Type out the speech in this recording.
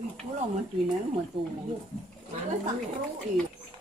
Iku lho mestine metu. Wis tak keruki.